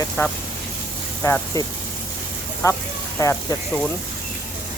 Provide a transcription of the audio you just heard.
ครับ 80/870